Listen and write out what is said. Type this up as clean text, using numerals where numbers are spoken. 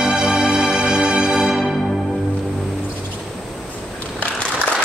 (no speech)